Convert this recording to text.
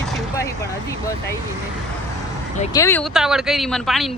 ઊભા હી પણ હજી બસ આવી નથી. કેવી ઉતાવળ કરી, મને પાણી.